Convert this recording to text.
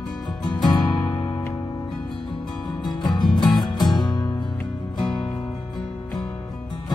(no speech)